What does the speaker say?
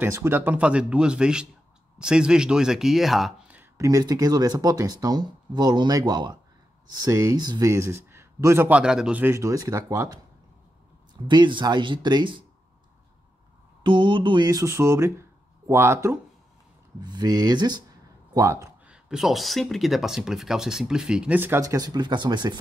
Cuidado para não fazer 2 vezes 6 vezes 2 aqui e errar. Primeiro tem que resolver essa potência. Então, volume é igual a 6 vezes 2 ao quadrado é 2 vezes 2, que dá 4, vezes raiz de 3. Tudo isso sobre 4 vezes 4. Pessoal, sempre que der para simplificar, você simplifique. Nesse caso aqui a simplificação vai ser